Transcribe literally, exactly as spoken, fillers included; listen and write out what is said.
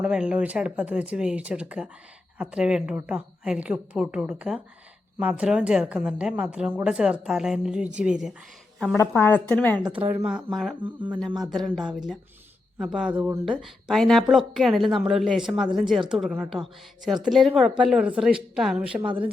നമ്മൾ വെള്ളമൊഴിച്ച് അടുപ്പത്ത് വെച്ച് വേവിച്ചെടുക്കുക, അത്രേ വേണ്ടൂ കേട്ടോ. അതിലേക്ക് ഉപ്പ് ഇട്ട് കൊടുക്കുക. മധുരവും ചേർക്കുന്നുണ്ട്. മധുരവും കൂടെ ചേർത്താലേ അതിന് രുചി വരിക. നമ്മുടെ പഴത്തിന് വേണ്ടത്ര ഒരു പിന്നെ മധുരം ഉണ്ടാവില്ല. അപ്പോൾ അതുകൊണ്ട് പൈനാപ്പിളൊക്കെ ആണെങ്കിലും നമ്മളൊരു ലേശം മധുരം ചേർത്ത് കൊടുക്കണം കേട്ടോ. ചേർത്തില്ലെങ്കിലും കുഴപ്പമില്ല, ഓരോരുത്തരുടെ ഇഷ്ടമാണ്. പക്ഷേ മധുരം.